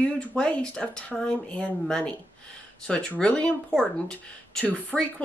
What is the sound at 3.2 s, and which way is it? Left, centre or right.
A woman's voice, centre.